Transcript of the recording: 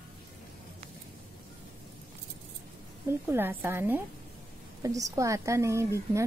बिल्कुल आसान है, पर जिसको आता नहीं, बिगनर।